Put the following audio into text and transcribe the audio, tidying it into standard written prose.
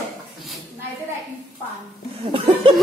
Neither I eat pan.